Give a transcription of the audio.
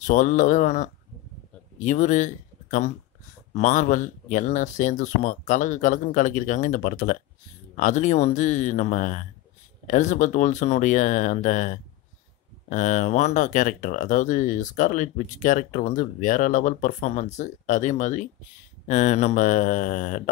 சொல்லவே வேணாம். இவர் கம் மார்வல் எல்லாம் சேர்ந்து சும்மா கலக்கு கலக்குன்னு கலக்கியிருக்காங்க இந்த படத்தில். அதுலேயும் வந்து நம்ம எலிசபெத் ஓல்சனுடைய அந்த வாண்டா கேரக்டர், அதாவது scarlet which character வந்து வேறு லெவல் பர்ஃபார்மன்ஸு. அதே மாதிரி நம்ம.